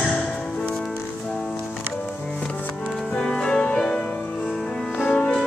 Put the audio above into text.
(no speech)